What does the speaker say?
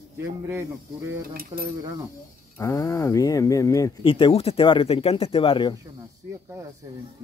Septiembre, en octubre arranca la de verano. Ah, bien, bien, bien. ¿Y te gusta este barrio? ¿Te encanta este barrio? Yo nací acá hace